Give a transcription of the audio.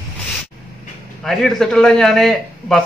അരി എടുത്തിട്ടുള്ള ഞാൻ.